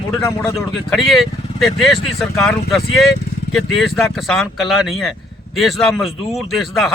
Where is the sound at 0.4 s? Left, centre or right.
Centre.